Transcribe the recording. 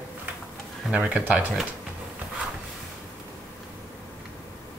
And then we can tighten it.